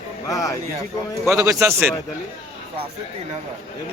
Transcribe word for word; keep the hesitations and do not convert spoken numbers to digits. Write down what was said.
কত করে চাচ্ছেন?